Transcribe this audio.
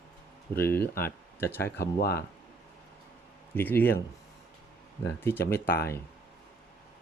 หรืออาจจะใช้คำว่า หลีกเลี่ยง นะที่จะไม่ตาย